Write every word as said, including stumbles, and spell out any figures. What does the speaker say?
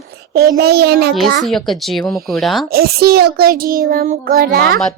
ఏలయనగా యేసు యొక్క జీవము కూడా యేసు యొక్క జీవం కూడా. మా.